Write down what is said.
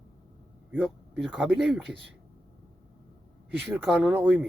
Yok. Bir kabile ülkesi. Hiçbir kanuna uymuyor.